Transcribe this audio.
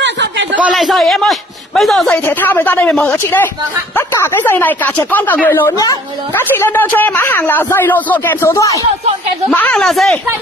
Còn lại giày em ơi. Bây giờ giày thể thao mày ra đây mày mở cho chị đây. Tất cả cái giày này cả trẻ con cả người lớn nhá. Các chị lên đơn cho em mã hàng là giày lộn xộn kèm số điện thoại. Mã hàng là gì?